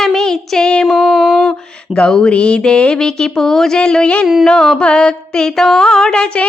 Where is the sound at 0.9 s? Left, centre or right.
Centre.